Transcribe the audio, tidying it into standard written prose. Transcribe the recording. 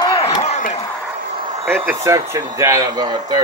Harmon. Interception down on third.